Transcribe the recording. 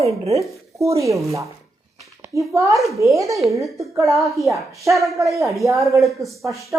என்று கூறியுள்ளார். இவ்வாறு வேத எழுத்துக்களாகிய அக்ஷரங்களை அடியார்களுக்கு ஸ்பஷ்ட.